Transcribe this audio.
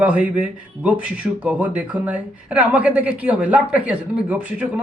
হইবে, গোপ শিশু কহ দেখো নাই। আরে আমাকে দেখে কি হবে, লাভটা কি আছে? তুমি গোপ শিশু কোনো